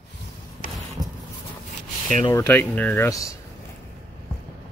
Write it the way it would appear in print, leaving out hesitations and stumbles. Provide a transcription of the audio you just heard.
Can't over tighten there, Gus.